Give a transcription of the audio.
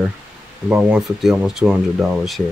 About $150, almost $200 here.